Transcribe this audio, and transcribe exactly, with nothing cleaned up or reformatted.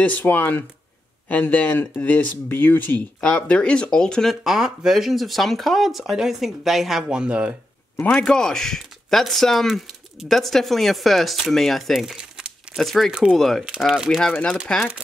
This one, and then this beauty. Uh, there is alternate art versions of some cards. I don't think they have one though. My gosh, that's, um, that's definitely a first for me, I think. That's very cool though. Uh, we have another pack.